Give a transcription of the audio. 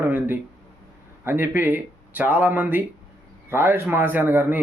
ఏంటి అని చెప్పి చాలామంది రాజేష్ మహాసేన గారిని.